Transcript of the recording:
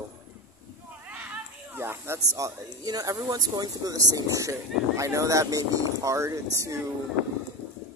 Yeah, that's, you know, everyone's going through the same shit. I know that may be hard to